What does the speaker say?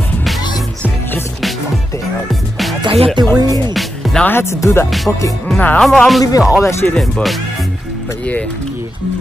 Jesus, just fucked it up. Cállate, güey. Now I had to do that fucking. Nah, I'm leaving all that shit in, but yeah.